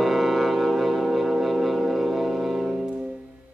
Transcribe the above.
(no speech)